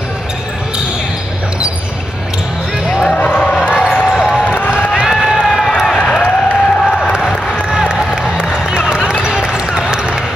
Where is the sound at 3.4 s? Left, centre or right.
Centre.